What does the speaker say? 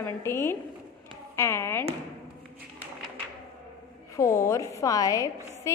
17 and 4, 5, 6.